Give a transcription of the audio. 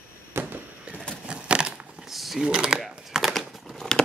Let's see what we got.